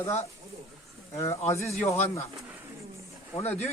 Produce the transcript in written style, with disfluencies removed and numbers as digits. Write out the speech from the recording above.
Da Aziz Yohanna. Ona diyor.